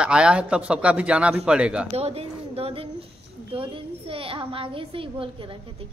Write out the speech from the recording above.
आया है तब सबका भी जाना भी पड़ेगा। 2 दिन से हम आगे से ही बोल के रखे थे।